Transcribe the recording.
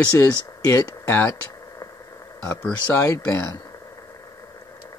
This is it at upper sideband.